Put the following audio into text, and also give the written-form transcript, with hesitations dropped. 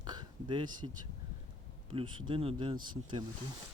10 плюс 1, 11 см.